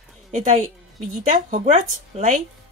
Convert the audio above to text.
Je tady, vidíte, Hogwarts, Late.